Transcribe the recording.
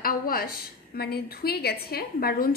Awash মানে ধুয়ে গেছে বা।